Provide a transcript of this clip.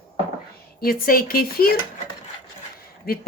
І цей кефір.